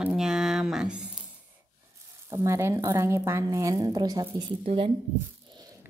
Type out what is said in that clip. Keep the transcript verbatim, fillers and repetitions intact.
Temennya Mas. Kemarin orangnya panen, terus habis itu kan.